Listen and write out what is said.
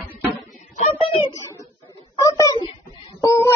Open it! Open!